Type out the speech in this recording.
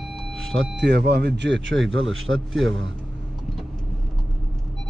Šta ti je van, vidi gdje je čovjek dole, šta ti je van?